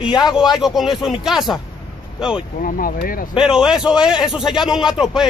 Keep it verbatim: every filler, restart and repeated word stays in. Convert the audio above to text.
Y hago algo con eso en mi casa. Con la madera, sí. Pero eso es, eso se llama un atropello.